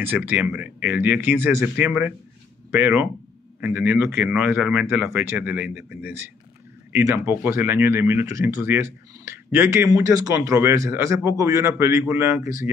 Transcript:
En septiembre, el día 15 de septiembre, pero entendiendo que no es realmente la fecha de la independencia. Y tampoco es el año de 1810, ya que hay muchas controversias. Hace poco vi una película que se